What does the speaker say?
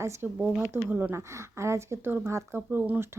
আজকে বৌভাতও হলো না। আর আজকে তোর ভাত কাপড় অনুষ্ঠান।